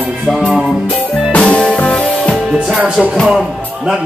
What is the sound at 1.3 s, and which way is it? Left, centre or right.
Music, left.